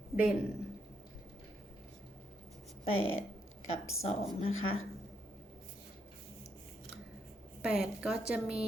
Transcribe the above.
เด่น 8 กับ 2 นะคะ 8 ก็จะมี